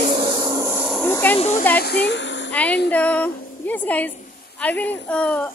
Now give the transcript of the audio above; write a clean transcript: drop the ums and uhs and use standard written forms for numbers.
You can do that thing. And yes guys, I will.